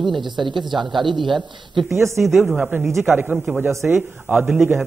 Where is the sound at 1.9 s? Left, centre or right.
Right.